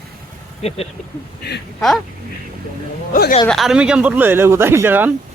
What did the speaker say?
হা, army কেম্পত লৈ আহিলে গোটেইকেইটাখন।